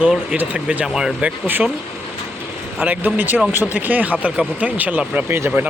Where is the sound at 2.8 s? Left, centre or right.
Right.